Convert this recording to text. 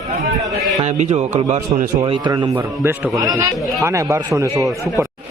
અહીંયા બીજો વકલ 1216, એ 3 number, best quality. આને 1216, સુપર.